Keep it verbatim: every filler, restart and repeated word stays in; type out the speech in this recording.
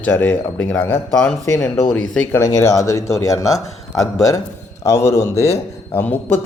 அப்படிங்கிறாங்க. தான்சேன் என்ற ஒரு இசைக்கலைஞரை ஆதரித்தவர் யாருன்னா அக்பர். அவர் வந்து முப்பத்தி.